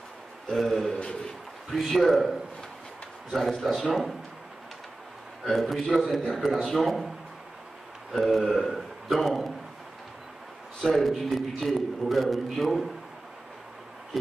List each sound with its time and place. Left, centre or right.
0.6 s a man's voice: centre
0.8 s a man's voice: left
1.7 s a man's voice: centre
5.4 s a man's voice: centre
8.1 s a man's voice: centre
10.8 s a man's voice: centre